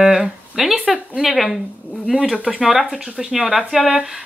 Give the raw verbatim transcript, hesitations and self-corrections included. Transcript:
Ja nie chcę, nie wiem, mówić, że ktoś miał rację, czy ktoś nie miał racji, ale